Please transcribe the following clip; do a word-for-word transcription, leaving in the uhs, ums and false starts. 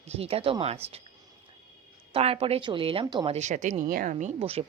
ঘিটা তো মাস্ট। তারপরে চলে এলাম তোমাদের সাথে নিয়ে আমি বসে।